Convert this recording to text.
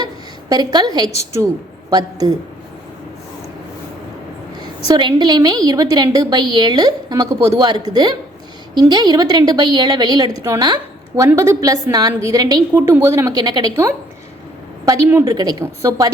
பெருக்கல் H2 10. So ரெண்டுலேயுமே 22/7 நமக்கு பொதுவாக இருக்குது. இங்கே 22/7 வெளியில் எடுத்துட்டோன்னா 9 + 4 இது ரெண்டையும் கூட்டும்போது நமக்கு என்ன கிடைக்கும்? 13 கிடைக்கும். ஸோ.